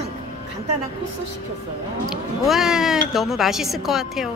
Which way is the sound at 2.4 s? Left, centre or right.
Centre.